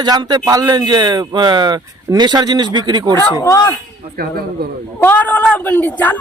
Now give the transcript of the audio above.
জানতে পারলেন যে নেশার জিনিস বিক্রি করছে? ওর ওলা।